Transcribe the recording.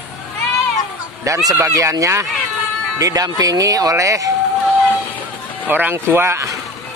Dan sebagiannya didampingi oleh orang tua.